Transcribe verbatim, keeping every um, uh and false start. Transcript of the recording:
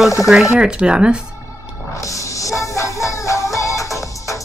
With the gray hair, to be honest.